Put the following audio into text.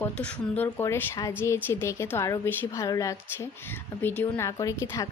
কত সুন্দর করে সাজিয়েছে, দেখে তো আরও বেশি ভালো লাগছে। ভিডিও না করে কি থাক।